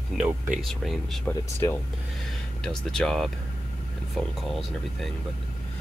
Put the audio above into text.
No bass range, but it still does the job and phone calls and everything. But